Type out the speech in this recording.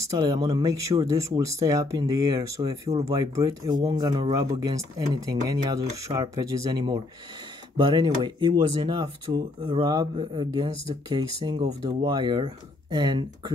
Install it. I'm gonna make sure this will stay up in the air, so if you'll vibrate, it won't gonna rub against anything, any other sharp edges anymore. But anyway, it was enough to rub against the casing of the wire and